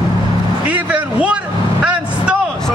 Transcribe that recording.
Even wood and stone. So